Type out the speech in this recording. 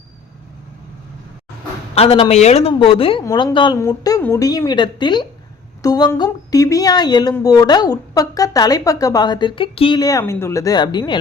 அதை நம்ம எழுதும்போது முழங்கால் மூட்டு முடியும் இடத்தில் துவங்கும் டிபியா எலும்போட உட்பக்க தலைப்பக்க பாகத்திற்கு கீழே அமைந்துள்ளது அப்படின்னு.